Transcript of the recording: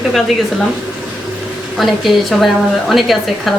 কাজে গেছিলাম, অনেকে সবাই আমার অনেকে আছে খারাপ।